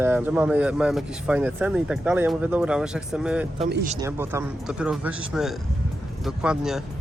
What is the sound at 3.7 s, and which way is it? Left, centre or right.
Speech, right.